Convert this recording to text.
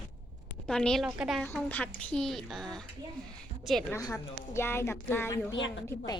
ตอนนี้เราก็ได้ห้องพักที่7นะครับ ยายกับตาอยู่ห้องที่8